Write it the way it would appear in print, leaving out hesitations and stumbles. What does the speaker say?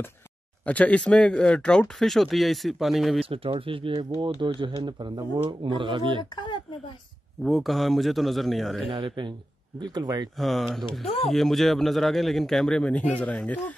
अच्छा, इसमें trout fish होती है इस पानी में भी? इसमें ट्राउट फिश भी है। वो दो जो है ना परिंदा, वो मुर्गा भी है। वो कहाँ, मुझे तो नज़र नहीं आ रहे। किनारे पे हैं, बिल्कुल वाइट। हाँ, ये मुझे अब नज़र आ गए, लेकिन कैमरे में नहीं नज़र आएंगे।